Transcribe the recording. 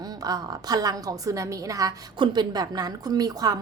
พลังของสึนามินะคะ คุณเป็นแบบนั้นคุณมีความ